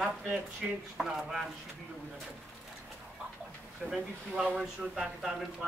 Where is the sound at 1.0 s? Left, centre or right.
Centre.